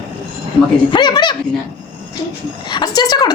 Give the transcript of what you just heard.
তোমাকে যেতে Hurry up, hurry up. না। আচ্ছা, চেষ্টা করো।